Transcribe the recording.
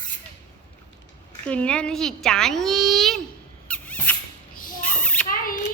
കുഞ്ഞാന്ന് ചിച്ചാഞ്ഞി.